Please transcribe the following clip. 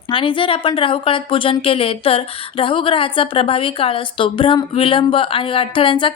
आणि जर आपण राहू काळात पूजन केले तर राहू ग्रहाचा प्रभावी काळ असतो. भ्रम, विलंब आणि अडथळ्यांचा.